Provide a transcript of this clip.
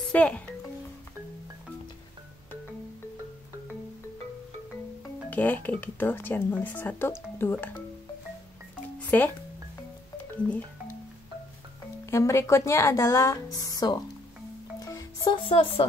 Se. Oke, kayak gitu cara nulis 1, 2. Se. Ini. Yang berikutnya adalah so. So, so, so.